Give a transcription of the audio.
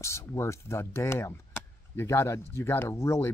worth the damn. You gotta really